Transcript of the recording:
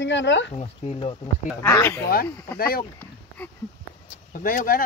Tingan ra? Tungas kilo, tungas kilo. Pagdayog kuan, pagdayog. Pagdayog ana.